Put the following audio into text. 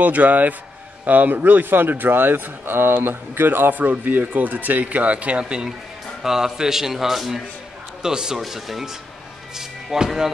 Drive. Really fun to drive. Good off-road vehicle to take camping, fishing, hunting, those sorts of things. Walking around.